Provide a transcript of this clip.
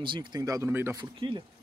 Que tem dado no meio da forquilha.